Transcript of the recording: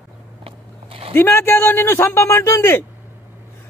దిమాకేదో నిన్ను చంపమంటుంది.